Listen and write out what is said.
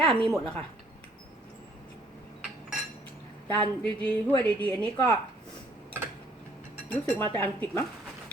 ย่ามีหมดแล้วค่ะ จานดีๆถ้วยดีๆ อันนี้ก็ รู้สึกมาจากอังกฤษมั้ง